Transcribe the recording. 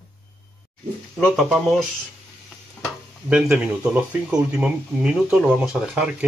Lo tapamos 20 minutos. Los 5 últimos minutos lo vamos a dejar que